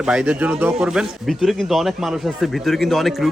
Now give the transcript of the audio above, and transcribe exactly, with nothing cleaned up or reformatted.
ভাইদের জন্য দোয়া করবেন। ভিতরে কিন্তু অনেক মানুষ আছে, ভিতরে কিন্তু অনেক।